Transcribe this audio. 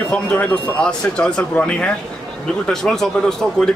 Firm जो है दोस्तों आज से 40 साल पुरानी है, बिल्कुल ट्रस्टेबल शॉप है दोस्तों, कोई।